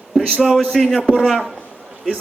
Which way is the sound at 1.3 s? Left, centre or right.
Centre.